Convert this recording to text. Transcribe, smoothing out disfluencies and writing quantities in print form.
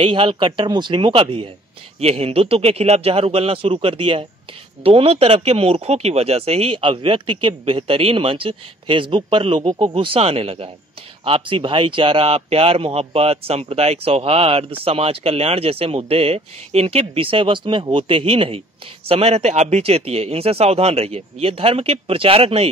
यही हाल कट्टर मुस्लिमों का भी है। ये हिंदुत्व के खिलाफ जहर उगलना शुरू कर दिया है। दोनों तरफ के मूर्खों की वजह से ही अभिव्यक्ति के बेहतरीन मंच फेसबुक पर लोगों को गुस्सा आने लगा है। आपसी भाईचारा, प्यार मोहब्बत, सांप्रदायिक सौहार्द, समाज कल्याण जैसे मुद्दे इनके विषय वस्तु में होते ही नहीं। समय रहते आप भी चेतिए, इनसे सावधान रहिए। ये धर्म के प्रचारक नहीं।